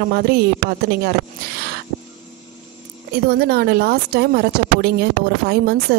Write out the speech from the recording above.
மாதிரி பார்த்து நீங்கள் இது வந்து நான் லாஸ்ட் டைம் அரைச்ச பொடிங்க. இப்போ ஒரு 5 மந்த்ஸ்.